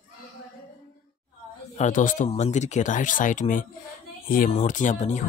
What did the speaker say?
और दोस्तों मंदिर के राइट साइड में ये मूर्तियां बनी हुई।